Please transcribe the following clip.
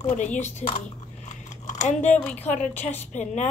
What it used to be. And there we cut a chest pin. Now.